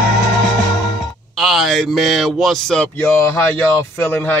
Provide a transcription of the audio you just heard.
All right, man, what's up, y'all? How y'all feeling? How